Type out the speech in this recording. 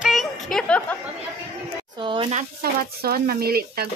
Thank you. So, nato sa Watson, mamili tag.